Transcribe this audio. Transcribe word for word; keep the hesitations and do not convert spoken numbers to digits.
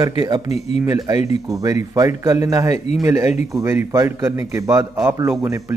करके अपनी email I D को वेरीफाइड कर लेना है। Email I D को वेरीफाइड करने के बाद आप लोगों ने।